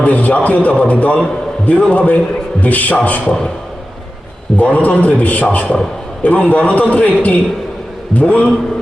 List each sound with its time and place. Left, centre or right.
0.0 s a man's voice: left
4.5 s a man's voice: left